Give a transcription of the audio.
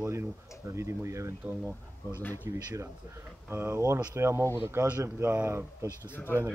Godinu da vidimo i eventualno možda neki viši rang. Ono što ja mogu da kažem, da to ćete sa trenerom.